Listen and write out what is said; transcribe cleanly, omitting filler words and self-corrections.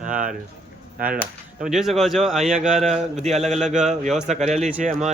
હારું હારું. તમે જોઈ શકો છો, અહીંયા આગળ બધી અલગ અલગ વ્યવસ્થા કરેલી છે એમાં.